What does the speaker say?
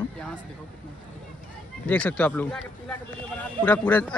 देख सकते हो आप लोग पूरा पूरा।